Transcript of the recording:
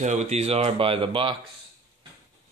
Tell what these are by the box.